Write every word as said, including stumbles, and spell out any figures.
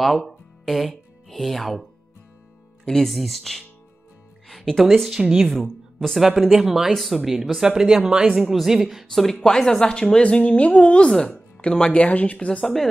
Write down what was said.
É real. Ele existe. Então, neste livro, você vai aprender mais sobre ele. Você vai aprender mais, inclusive, sobre quais as artimanhas o inimigo usa. Porque numa guerra a gente precisa saber, né?